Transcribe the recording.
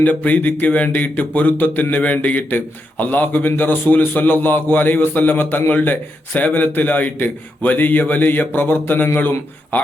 പ്രീതിക്ക് വേണ്ടിയിട്ട്, പൊരുത്തത്തിന് വേണ്ടിയിട്ട് അള്ളാഹുവിന്റെ റസൂൽ സല്ലല്ലാഹു അലൈഹി വസല്ലമ തങ്ങളുടെ സേവനത്തിലായിട്ട് വലിയ വലിയ പ്രവർത്തനങ്ങളും.